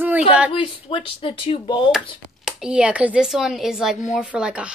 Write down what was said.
Because we switched the two bulbs. Yeah, because this one is like more for like a